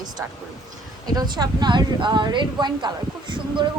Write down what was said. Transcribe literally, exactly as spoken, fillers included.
Start করি। এটা হচ্ছে আপনার red wine colour, খুব সুন্দর এবং।